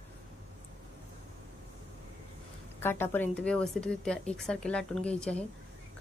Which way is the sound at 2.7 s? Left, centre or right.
Centre.